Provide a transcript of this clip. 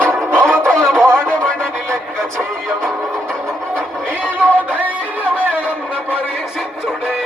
అవతల వాడవడని లెక్క చేయవు, నీలో ధైర్యమే అన్న పరీక్షించుడే.